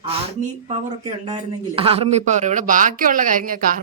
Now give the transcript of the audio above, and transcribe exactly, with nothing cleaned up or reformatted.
Army power ഒക്കെ ഉണ്ടായിരുന്നെങ്കിൽ. Army power ഇവിടെ ബാക്കിയുള്ള കാര്യങ്ങൾക്ക്.